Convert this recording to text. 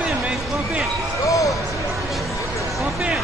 In, Mace, bump in. Bump in.